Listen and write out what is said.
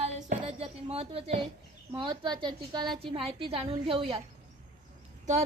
स्वराज्यातील महत्त्वाच्या ठिकाणाची माहिती जाणून घेऊयात. तर.